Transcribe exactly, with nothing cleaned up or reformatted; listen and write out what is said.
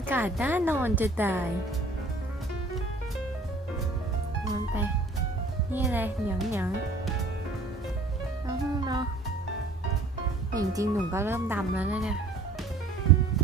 อากาศน่านอนจะตาย นอนไป นี่อะไรเหนียงเหนียง เต้าหู้เนาะ แต่จริงๆหนูก็เริ่มดำแล้วนะเนี่ย